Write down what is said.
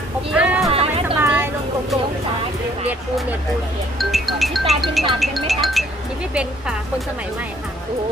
กี่องศา สบายสบายลงกลม องศา เลียดปูนเลียดปูน เลียดปูนก่อนพี่ตากินหมากเป็นไหมคะ กินไม่เป็นค่ะ คนสมัยใหม่ค่ะ โอ้โห